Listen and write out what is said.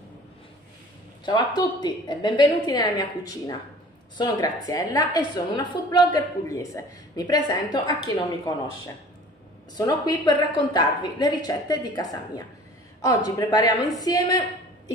Ciao a tutti e benvenuti nella mia cucina. Sono Graziella e sono una food blogger pugliese. Mi presento a chi non mi conosce. Sono qui per raccontarvi le ricette di casa mia. Oggi prepariamo insieme i